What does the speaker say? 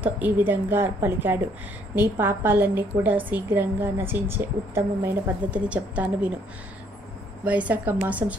ఈ విధంగా పలికాడు. నీ పాపాలన్నీ కూడా శీఘ్రంగా నశించే ఉత్తమమైన పద్ధతిని చెప్తాను విను. వైశాఖ మాసం.